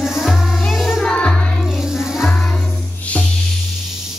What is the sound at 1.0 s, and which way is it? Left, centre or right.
Music, centre.